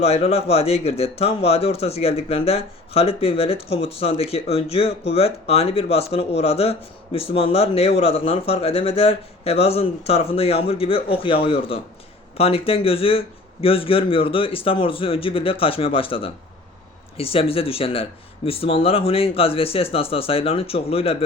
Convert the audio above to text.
Ayrılarak vadiye girdi. Tam vadi ortası geldiklerinde Halid bin Velid komutasındaki öncü kuvvet ani bir baskına uğradı. Müslümanlar neye uğradıklarını fark edemediler. Hevazın tarafından yağmur gibi ok yağıyordu. Panikten göz görmüyordu. İslam ordusunun öncü birliği kaçmaya başladı. Hissemize düşenler. Müslümanlara Huneyn gazvesi esnasında sayılarının çokluğuyla.